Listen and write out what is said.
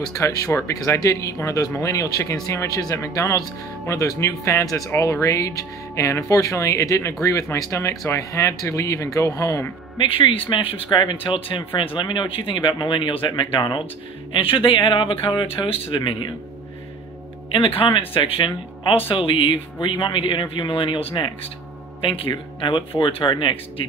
Was cut short because I did eat one of those millennial chicken sandwiches at McDonald's, one of those new fads that's all the rage, and unfortunately it didn't agree with my stomach, so I had to leave and go home. Make sure you smash subscribe and tell 10 friends and let me know what you think about millennials at McDonald's, and should they add avocado toast to the menu? In the comment section, also leave where you want me to interview millennials next. Thank you. I look forward to our next